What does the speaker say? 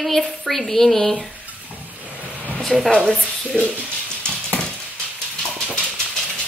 Me a free beanie, which I thought was cute.